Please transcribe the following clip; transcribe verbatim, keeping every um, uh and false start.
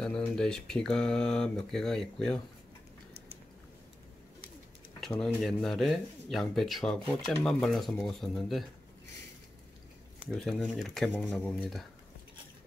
일단은 레시피가 몇 개가 있고요. 저는 옛날에 양배추하고 잼만 발라서 먹었었는데 요새는 이렇게 먹나 봅니다.